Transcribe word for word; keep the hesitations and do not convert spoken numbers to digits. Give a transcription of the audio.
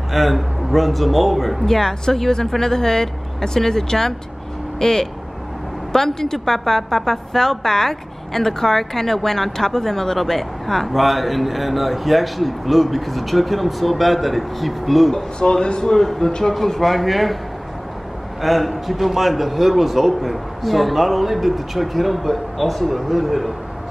And runs him over. Yeah, so he was in front of the hood. As soon as it jumped, it bumped into Papa. Papa fell back and the car kind of went on top of him a little bit, huh? Right, and, and uh, he actually flew because the truck hit him so bad that it, he flew. So this where the truck was right here, and keep in mind the hood was open. So Yeah. not only did the truck hit him, but also the hood hit him.